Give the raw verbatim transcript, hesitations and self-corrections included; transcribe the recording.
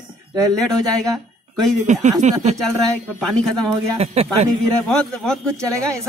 Late हो जाएगा, कोई आस्ते आस्ते चल रहा है, पानी खत्म हो गया, पानी पी रहा है, बहुत बहुत कुछ चलेगा ऐसा।